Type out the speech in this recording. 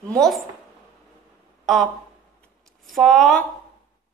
Most of four.